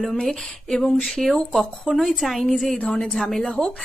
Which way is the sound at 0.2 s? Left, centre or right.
Centre.